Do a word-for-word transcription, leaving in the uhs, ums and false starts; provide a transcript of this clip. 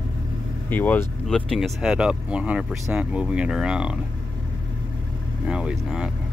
He was lifting his head up one hundred percent, moving it around. Now he's not.